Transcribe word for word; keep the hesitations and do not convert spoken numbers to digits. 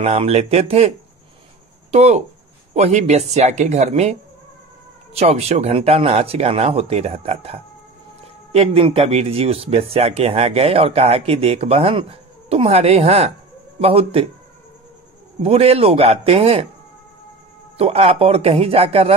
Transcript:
नाम लेते थे, तो वही वेश्या के घर में चौबीसों घंटा नाच गाना होते रहता था। एक दिन कबीर जी उस वेश्या के यहाँ गए और कहा कि देख बहन, तुम्हारे यहाँ बहुत बुरे लोग आते हैं, तो आप और कहीं जाकर।